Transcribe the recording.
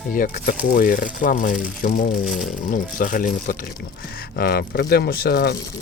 Як такої реклами йому, ну, взагалі не потрібно. Пройдемося.